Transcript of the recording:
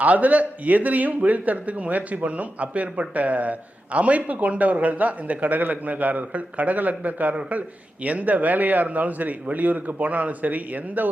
அதில் எதிரியும் வீழ்த்துறதுக்கு முயற்சி பண்ணும். அப்பேற்பட்ட அமைப்பு கொண்டவர்கள் தான் இந்த கடகலக்னக்காரர்கள். கடகலக்னக்காரர்கள் எந்த வேலையாக இருந்தாலும் சரி, வெளியூருக்கு போனாலும் சரி, எந்த